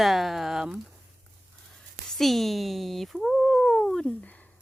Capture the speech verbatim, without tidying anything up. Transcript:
สาม สี่พูน